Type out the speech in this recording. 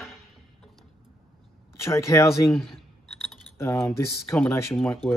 Choke housing, this combination won't work.